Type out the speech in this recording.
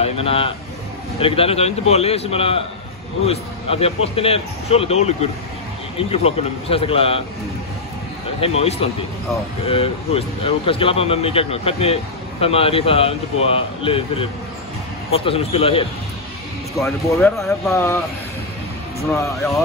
Ég meina, er ekkert erfitt að undirbúa lið sem er að, þú veist, af því að boltinn er svolítið ólíkur í yngri flokkunum, sérstaklega heima á Íslandi. Já. Þú veist, ef þú kannski labbar með mig í gegnum, hvernig fer maður í það að undirbúa liðið fyrir bolta sem er spilað hér? Sko, þetta er búið að vera hérna svona, já.